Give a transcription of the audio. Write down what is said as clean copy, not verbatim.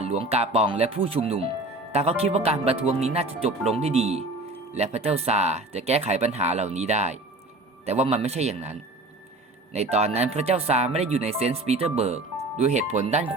หลวงกาปองและผู้ชุมนุมต่างก็คิดว่าการประท้วงนี้น่าจะจบลงด้วยดี และพระเจ้าซาร์จะแก้ไขปัญหาเหล่านี้ได้ แต่ว่ามันไม่ใช่อย่างนั้น ในตอนนั้นพระเจ้าซาร์ไม่ได้อยู่ในเซนต์ปีเตอร์เบิร์กด้วยเหตุผลด้าน